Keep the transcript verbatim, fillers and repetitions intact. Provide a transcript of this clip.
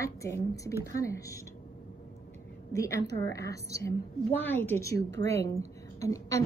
Expecting to be punished. The emperor asked him, "Why did you bring an empty